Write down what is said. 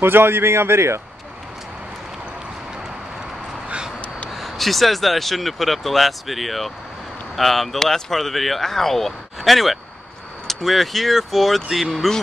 What's wrong with you being on video? She says that I shouldn't have put up the last video, the last part of the video. Ow! Anyway, we're here for the